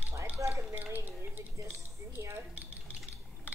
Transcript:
Why is there like a million music discs in here?